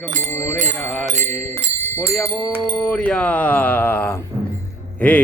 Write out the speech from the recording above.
मोरया रे, मोरया मोरया. हे.